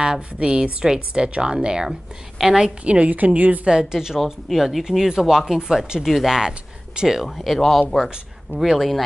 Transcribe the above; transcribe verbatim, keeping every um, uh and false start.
the straight stitch on there. And I, you know, you can use the digital, you know, you can use the walking foot to do that too. It all works really nice.